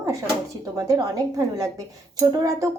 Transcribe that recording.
আশা করছি তোমাদের অনেক ভালো লাগবে। ছোটরা তো।